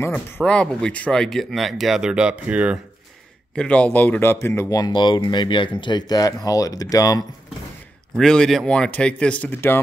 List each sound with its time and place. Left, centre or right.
0.5 s speech: centre
2.0 s speech: centre
3.5 s speech: centre
4.2 s speech: left
4.7 s speech: left
8.2 s speech: centre
9.5 s speech: left